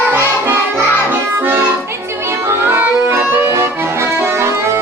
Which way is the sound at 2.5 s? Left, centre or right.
Right.